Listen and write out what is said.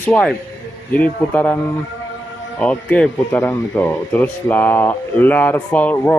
Swipe. Jadi putaran, oke, putaran itu. Terus larval.